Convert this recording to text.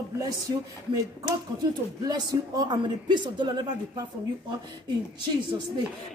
Bless you. May God continue to bless you all, and may the peace of the Lord never depart from you all in Jesus' name.